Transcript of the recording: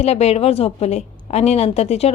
तिला बेडवर झोपवले आणि नंतर तिच्या.